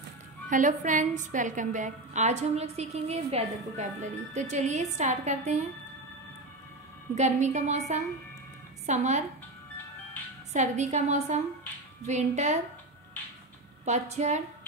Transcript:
Hello friends, welcome back. आज हम लोग सीखेंगे वेदर वोकैबुलरी। तो चलिए स्टार्ट करते हैं। गर्मी का मौसम समर, सर्दी का मौसम विंटर, पतझड़।